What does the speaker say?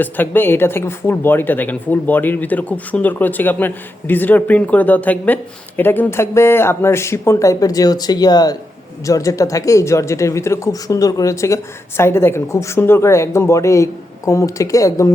থাকবে। এটা থাকবে ফুল বডিটা দেখেন, ফুল বডির ভিতরে খুব সুন্দর করে হচ্ছে আপনার ডিজিটাল প্রিন্ট করে দেওয়া থাকবে। এটা কিন্তু থাকবে আপনার শিপন টাইপের যে হচ্ছে গিয়া জর্জেটটা থাকে, এই জর্জেটের ভিতরে খুব সুন্দর করে হচ্ছে গিয়া সাইডে দেখেন খুব সুন্দর করে একদম বডি এই কোমর থেকে একদম।